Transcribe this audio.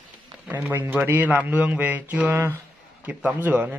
Mình vừa đi làm nương về chưa kịp tắm rửa nên.